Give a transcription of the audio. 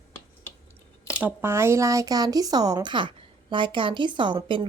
ต่อไปรายการที่ 2 ค่ะ รายการที่ 2 เป็น